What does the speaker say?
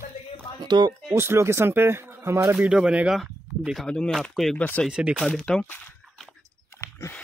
तो उस लोकेशन पे हमारा वीडियो बनेगा। दिखा दूँ मैं आपको एक बार सही से दिखा देता हूँ।